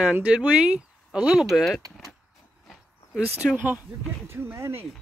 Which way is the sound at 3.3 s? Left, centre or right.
Right.